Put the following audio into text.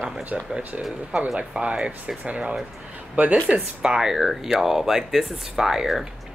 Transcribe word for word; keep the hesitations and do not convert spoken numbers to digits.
How much that bitch is. It's probably like five, six hundred dollars. But this is fire, y'all. Like, this is fire.